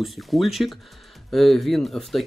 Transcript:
Кульчик. Він в